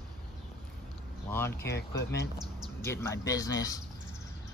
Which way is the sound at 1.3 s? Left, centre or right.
Centre.